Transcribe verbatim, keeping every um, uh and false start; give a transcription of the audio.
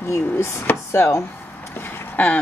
use. So, um,